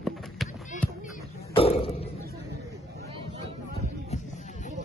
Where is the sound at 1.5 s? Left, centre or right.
Centre.